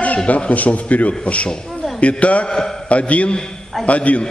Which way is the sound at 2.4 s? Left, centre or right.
Centre.